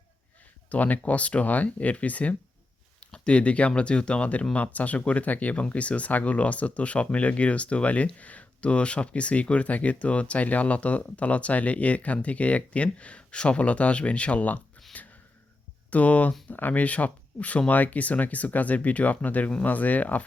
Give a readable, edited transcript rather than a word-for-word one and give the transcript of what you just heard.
তো অনেক কষ্ট হয় এর পিছে। তো এদিকে আমরা যেহেতু আমাদের মাছ চাষও করে থাকি এবং কিছু ছাগলও আছে, তো সব মিলে গৃহস্থ বাড়ি, তো সব কিছুই করে থাকি। তো চাইলে আল্লাহ তাআলা চাইলে এখান থেকে একদিন সফলতা আসবে ইনশাল্লাহ। তো আমি সব সময় কিছু না কিছু কাজের ভিডিও আপনাদের মাঝে।